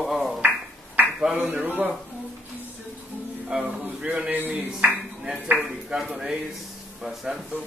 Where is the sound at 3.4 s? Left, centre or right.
Centre.